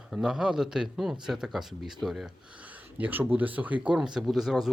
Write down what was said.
Нагадати, ну, це така собі історія. Якщо буде сухий корм, це буде зразу.